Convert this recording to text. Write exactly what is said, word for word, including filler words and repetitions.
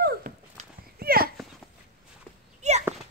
Yeah. Yeah.